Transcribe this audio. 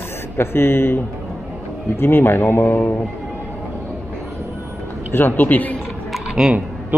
Kasi you give me my normal. This one two piece. Two.